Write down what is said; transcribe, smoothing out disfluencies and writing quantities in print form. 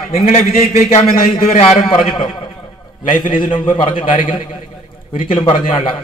നിങ്ങളെ വിജയിപ്പിക്കാമെന്ന് ഇതുവരെ ആരും പറഞ്ഞിട്ടോ? ലൈഫിൽ ഇതിനു മുമ്പ് പറഞ്ഞിട്ടാരെങ്കിലും? ഒരിക്കലും പറഞ്ഞല്ല.